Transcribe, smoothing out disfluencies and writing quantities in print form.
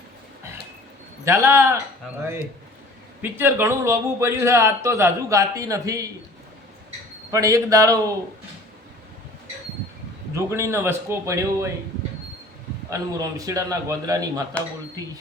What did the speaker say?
Jhala, picture ઘણું લોબું પડ્યું છે, આજ તો ઝાઝુ ગાતી નથી, પણ એક દાડો જોગણીનો વસકો પડ્યો હોય અને હું રોમશીડાના ગોદરાની માતા બોલતી.